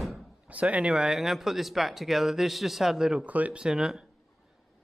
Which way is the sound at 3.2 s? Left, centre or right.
Right.